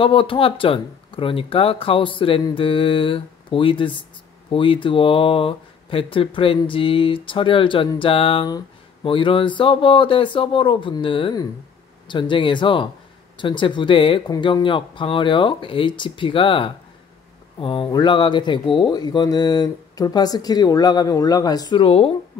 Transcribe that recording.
서버 통합전, 그러니까 카오스랜드, 보이드워, 배틀프렌지, 철혈전장 뭐 이런 서버 대 서버로 붙는 전쟁에서 전체 부대의 공격력, 방어력, HP가 올라가게 되고, 이거는 돌파 스킬이 올라가면 올라갈수록